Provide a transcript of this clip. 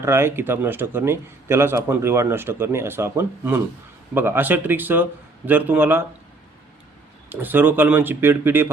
आहे किताब नष्ट करणे, त्यालाच आपण रिवार्ड नष्ट करणे असं आपण म्हणू. बघा, अशा ट्रिक्स जर तुम्हाला सर्व कलमांची पेड PDF.